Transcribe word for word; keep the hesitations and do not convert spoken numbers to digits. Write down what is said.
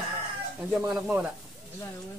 Nandiyan mga anak mo, wala? Wala, wala.